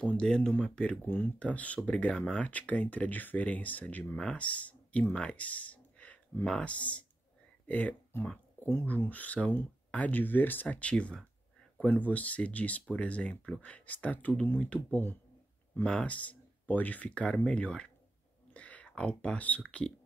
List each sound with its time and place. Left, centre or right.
0.2 s speech: centre
1.0 s speech: left
5.1 s a sound: left
6.4 s speech: centre
8.1 s speech: left
8.5 s a sound: left
9.1 s speech: left
15.8 s speech: centre